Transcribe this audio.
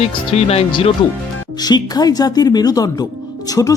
63902। শিক্ষাই জাতির মেরুদণ্ড। ছোট।